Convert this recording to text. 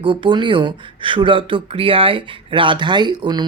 গোপনীয় সুরত ক্রিয়ায় রাধাই।